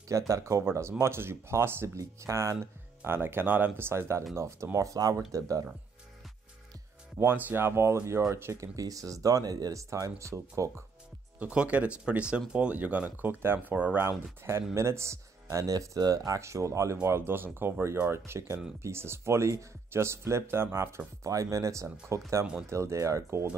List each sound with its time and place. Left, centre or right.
0.3 s speech: right
2.0 s speech: right
3.0 s speech: right
4.7 s speech: right
7.4 s speech: right
11.3 s speech: centre; by 21.0 s right
21.2 s speech: right